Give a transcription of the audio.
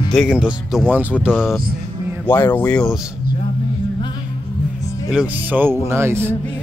Digging the ones with the wire wheels. It looks so nice.